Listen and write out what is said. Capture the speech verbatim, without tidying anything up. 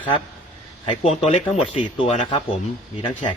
ครับ ไขควงตัวเล็กทั้งหมด สี่ ตัวนะครับผมมีทั้งแฉก